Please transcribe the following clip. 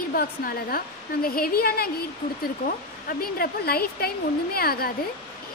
பாக்ஸ்னால தான் நாங்கள் ஹெவியான கீர் கொடுத்துருக்கோம். அப்படின்றப்போ லைஃப் டைம் ஒன்றுமே ஆகாது.